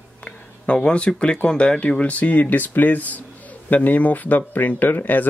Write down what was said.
Now once you click on that, you will see it displays the name of the printer as a